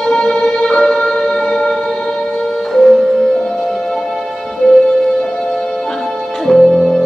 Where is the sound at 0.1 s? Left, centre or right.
Centre.